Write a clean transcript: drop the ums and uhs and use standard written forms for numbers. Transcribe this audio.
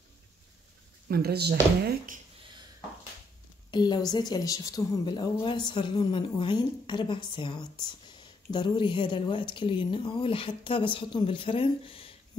منرجع هيك اللوزات يلي شفتوهم بالأول صار لهم منقوعين 4 ساعات. ضروري هذا الوقت كله ينقعوا لحتى بس حطهم بالفرن.